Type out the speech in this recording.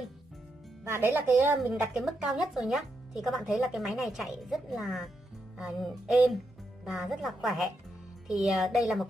Và đấy là cái mình đặt cái mức cao nhất rồi nhá. Thì các bạn thấy là cái máy này chạy rất là êm và rất là khỏe. Thì đây là một.